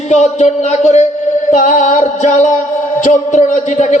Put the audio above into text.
অর্জন না করে তার জ্বালা যন্ত্রণা যেটাকে।